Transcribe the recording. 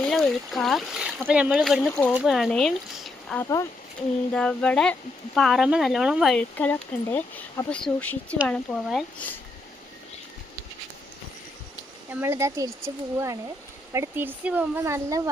നല്ല ഒഴുക്കാ. അപ്പോൾ നമ്മൾ ഇവിടുന്ന് പോവുകയാണ്. അപ്പം എന്താ ഇവിടെ പാറമ്മ നല്ലോണം വഴുക്കലൊക്കെ ഉണ്ട്. അപ്പോൾ സൂക്ഷിച്ച് വേണം പോവാൻ. നമ്മളിതാ തിരിച്ച് പോവുകയാണ്. ഇവിടെ തിരിച്ച് പോകുമ്പോൾ നല്ല